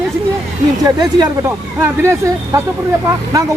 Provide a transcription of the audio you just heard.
நீ தேசியா இருக்கட்டும், தினேஷ் கஷ்டப்படுறியப்பா, நாங்கள்.